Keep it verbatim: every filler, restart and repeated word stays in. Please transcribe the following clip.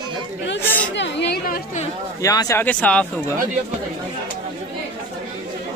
रुक जा रुक जा, यही लास्ट है। यहाँ से आगे साफ होगा।